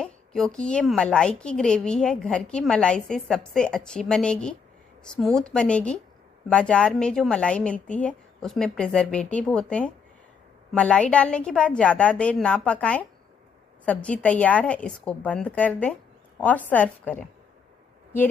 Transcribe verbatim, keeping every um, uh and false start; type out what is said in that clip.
क्योंकि ये मलाई की ग्रेवी है, घर की मलाई से सबसे अच्छी बनेगी, स्मूथ बनेगी। बाज़ार में जो मलाई मिलती है उसमें प्रिजर्वेटिव होते हैं। मलाई डालने के बाद ज़्यादा देर ना पकाएं। सब्जी तैयार है, इसको बंद कर दें और सर्व करें। ये।